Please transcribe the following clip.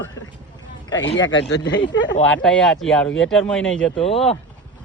કઈ રહ્યા કરતો જ નહીં. વાટાય સાચી હારું, વેટરમાં નહીં જતો.